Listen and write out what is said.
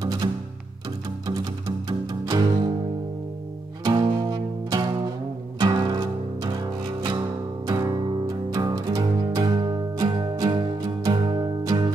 (no speech)